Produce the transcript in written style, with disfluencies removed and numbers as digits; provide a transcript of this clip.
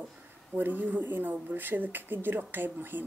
Wariyuhu inuu bulshada kaga jiro qeyb muhiim.